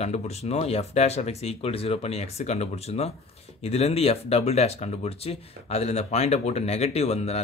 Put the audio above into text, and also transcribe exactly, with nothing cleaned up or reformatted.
கண்டுபிடிச்சிருந்தோம். F dash of x equal to zero பண்ணி X கண்டுபிடிச்சிருந்தோம். இதுலேருந்து F double dash கண்டுபிடிச்சி அதில் இந்த பாயிண்ட்டை போட்டு நெகட்டிவ் வந்தனால.